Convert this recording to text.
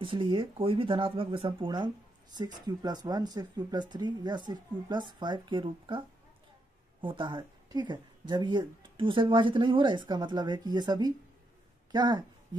इसलिए कोई भी धनात्मक विषम पूर्णांक 6q + 1, 6q + 3 या 6q + 5 के रूप का होता है। ठीक है, जब ये 2 से विभाजित नहीं हो रहा है, इसका मतलब है कि ये सभी क्या है,